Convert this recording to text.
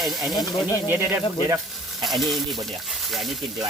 ไอ้นี่ เดี๋ยว เดี๋ยว ไอ้นี่บนเดี๋ยว ไอ้นี่กินดีกว่า